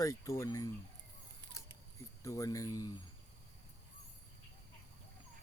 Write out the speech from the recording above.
อีกตัวหนึ่ง อีกตัวหนึ่ง